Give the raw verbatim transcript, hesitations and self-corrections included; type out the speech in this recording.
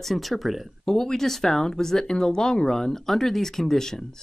Let's interpret it. Well, what we just found was that in the long run, under these conditions,